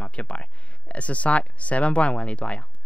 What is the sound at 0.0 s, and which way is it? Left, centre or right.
Speech, left.